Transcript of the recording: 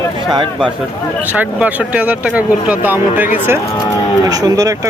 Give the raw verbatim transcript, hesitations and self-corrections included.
ষাট বাষট্টি। ষাট বাষট্টি হাজার টাকা গরুটার দাম উঠে গেছে। অনেক সুন্দর একটা।